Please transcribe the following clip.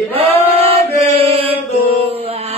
Birthday to.